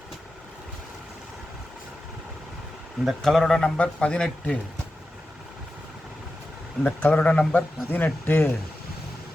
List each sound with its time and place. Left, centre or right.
3.2 s speech: centre
3.8 s speech: left
6.8 s speech: left